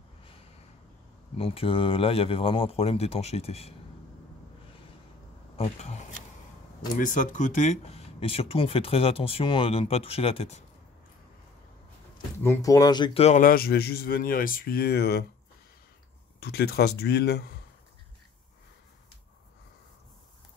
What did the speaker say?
Donc là, il y avait vraiment un problème d'étanchéité. Hop. On met ça de côté et surtout on fait très attention de ne pas toucher la tête. Donc pour l'injecteur, là, je vais juste venir essuyer toutes les traces d'huile.